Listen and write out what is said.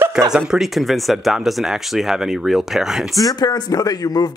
Guys, I'm pretty convinced that Dom doesn't actually have any real parents. Do your parents know that you moved